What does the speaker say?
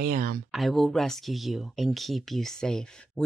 Am. I will rescue you and keep you safe.